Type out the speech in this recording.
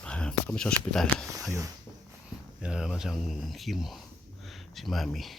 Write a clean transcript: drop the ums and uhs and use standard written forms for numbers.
Kami sa ospital. Ayun. Meron naman siyang chemo. Si Mami.